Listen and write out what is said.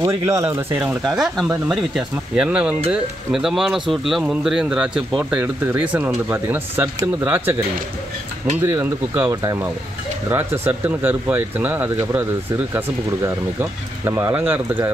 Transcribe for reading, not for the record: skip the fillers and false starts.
1 kilo அளவில் செய்கிறவங்களுக்காக நம்ம இந்த மாதிரி வித்தியாசமாக எண்ணெய் வந்து மிதமான சூட்டில் முந்திரியும் திராட்சை போட்ட எடுத்துக்கு ரீசன் வந்து பார்த்திங்கன்னா சட்டுன்னு திராட்சை கறிக்கும், முந்திரி வந்து குக் ஆக டைம் ஆகும். திராட்சை சட்டுன்னு கருப்பாயிடுச்சுன்னா அதுக்கப்புறம் அது சிறு கசப்பு கொடுக்க ஆரம்பிக்கும். நம்ம அலங்காரத்துக்காக.